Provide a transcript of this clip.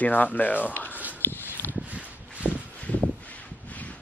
Do not know.